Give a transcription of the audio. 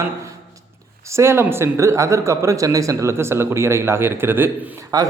சேலம் சென்று அதற்கப்புறம் சென்னை சென்ட்ரலுக்கு செல்லக்கூடிய ரயிலாக இருக்கிறது. ஆக.